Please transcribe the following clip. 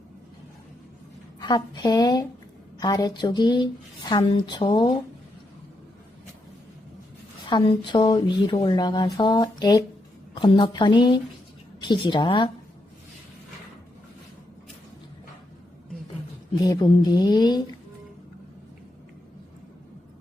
하폐 아래쪽이 3초, 3초 위로 올라가서 액 건너편이 피지락, 내분비.